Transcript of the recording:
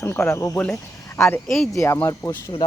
করাবো বলে। আর এই যে আমার পোষ্যরা।